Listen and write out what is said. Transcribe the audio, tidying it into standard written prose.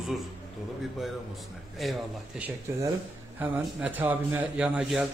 Huzur dolu bir bayram olsun herkese. Eyvallah, teşekkür ederim. Hemen Mete abime yana gel.